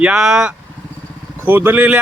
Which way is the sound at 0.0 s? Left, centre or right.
Centre.